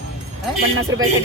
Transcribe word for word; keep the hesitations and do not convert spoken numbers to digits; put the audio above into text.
पन्नास रुपयासाठी.